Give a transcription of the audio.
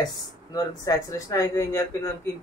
S എന്ന് പറയുന്നത് saturation ആയി കഴിഞ്ഞാൽ പിന്നെ നമുക്ക്.